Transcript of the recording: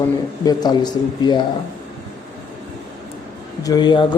42 રૂપિયા. જોઈએ આગળ.